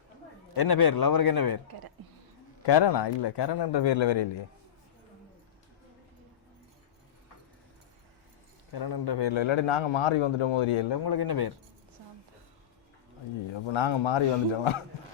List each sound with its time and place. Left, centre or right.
0.5 s speech: left
2.6 s speech: left
8.7 s a man's voice: left
13.5 s a man's voice: left